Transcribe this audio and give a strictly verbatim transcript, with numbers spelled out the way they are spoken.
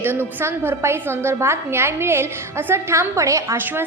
नुकसान भरपाई संदर्भात न्याय मिळेल असं ठामपणे आश्वासन.